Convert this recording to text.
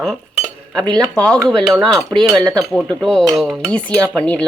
அப்படி இல்லைனா பாகு வெல்லம்னா அப்படியே வெல்லத்தை போட்டுட்டும் ஈஸியாக பண்ணிடலாம்.